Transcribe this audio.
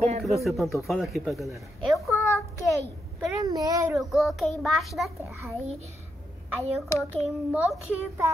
Como que você plantou? Fala aqui pra galera. Eu coloquei, primeiro eu coloquei embaixo da terra. Aí eu coloquei um monte de